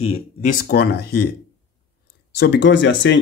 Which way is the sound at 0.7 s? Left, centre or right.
Left.